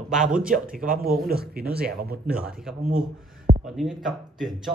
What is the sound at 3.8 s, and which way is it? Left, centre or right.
Speech, centre.